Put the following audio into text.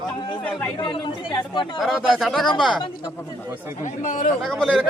తర్వాత చట్టకంబ లేదు.